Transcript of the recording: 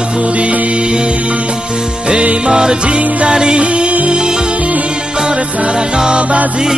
Puri ei mor jingani tore sara no baji.